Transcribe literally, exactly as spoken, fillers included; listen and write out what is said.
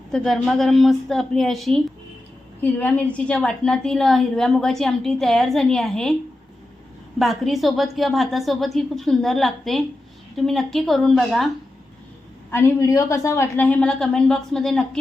तर गरमागरम मस्त आपली अशी हिरव्या मिरचीच्या वाटणातील हिरव्या मुगाची आमटी तयार झाली आहे. भाकरीसोबत किंवा भातासोबत ही खूप सुंदर लागते. तुम्ही नक्की करून बघा आणि व्हिडिओ कसा वाटला हे मला कमेंट बॉक्समध्ये नक्की.